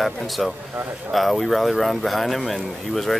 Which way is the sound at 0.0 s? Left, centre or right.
Centre.